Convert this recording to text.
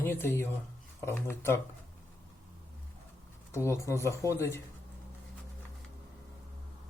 Його, а воно і так плотно заходить.